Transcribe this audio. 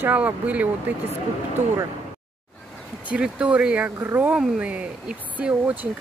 Сначала были вот эти скульптуры. Территории огромные и все очень